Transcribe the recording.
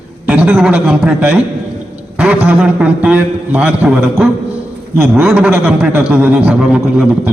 Tender కూడా complete అయ్యి 2028 మార్చి వరకు ఈ రోడ్డు కూడా కంప్లీట్ అవుతుందని సభాముఖంగా మీకు.